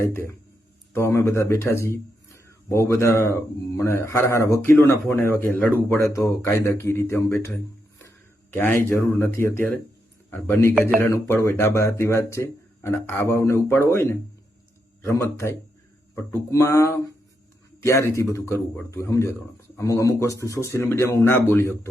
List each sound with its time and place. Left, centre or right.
0.0 s speech: left
6.0 s speech: left
8.5 s speech: left
16.1 s speech: left
20.8 s speech: left